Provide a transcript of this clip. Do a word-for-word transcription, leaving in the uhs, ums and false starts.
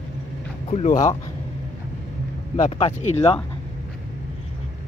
كلها، ما بقات إلا.